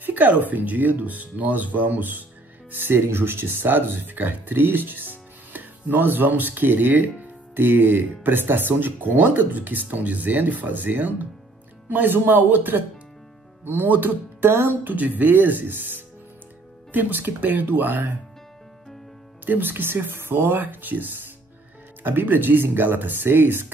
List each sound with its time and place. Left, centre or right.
0.0 s speech: right
2.7 s speech: right
13.8 s speech: right
14.9 s speech: right
19.4 s speech: right